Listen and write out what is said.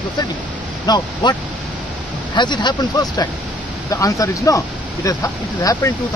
The city. Now, what has it happened first time? The answer is no. It has happened.